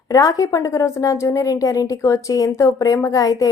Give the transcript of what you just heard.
రాఖీ పండుగ రోజున జూనియర్ ఎన్టీఆర్ ఇంటికి వచ్చి ఎంతో ప్రేమగా అయితే